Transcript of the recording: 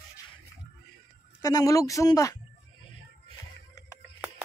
Kanang mulugsong ba?